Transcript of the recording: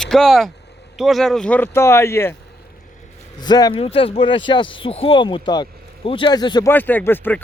Теж розгортає землю. Ну, це ж буде зараз в сухому так. Получається, що бачите, як без.